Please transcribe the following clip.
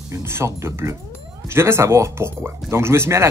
Une sorte de bleu. Je devais savoir pourquoi. Donc, je me suis mis à la